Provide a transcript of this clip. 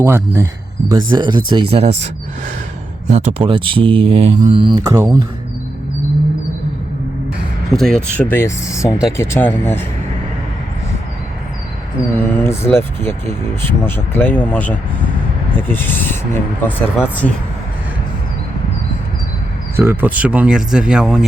Ładny, bez rdzy i zaraz na to poleci Crown. Tutaj od szyby są takie czarne zlewki jakiegoś może kleju, może jakiejś, nie wiem, konserwacji, żeby pod szybą nie rdzewiało. Nie.